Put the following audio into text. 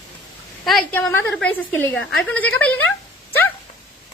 এই, তুই আমার মাথার উপরে আইছিস কি লিগা? আর কোনো জায়গা পেলি না? যা।